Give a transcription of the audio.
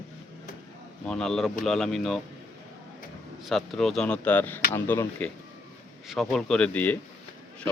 মহান আল্লাহ রাব্বুল আলামিনও ছাত্র জনতার আন্দোলনকে সফল করে দিয়ে।